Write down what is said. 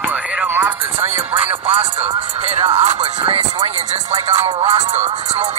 Hit a mobster, turn your brain to pasta. Hit a oppa, dread swinging just like I'm a roster. Smoking.